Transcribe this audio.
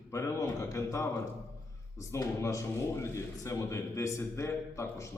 Переломка Кентавр знову в нашому огляді. Це модель 10D, також.